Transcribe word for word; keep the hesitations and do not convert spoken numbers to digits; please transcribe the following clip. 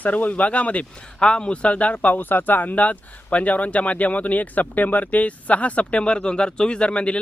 सर्व विभागामध्ये हा मुसळधार पावसाचा अंदाज पंजाबरावांच्या माध्यमातून एक सप्टेंबर ते सहा सप्टेंबर दोन हजार चोवीस दरम्यान दिलेला.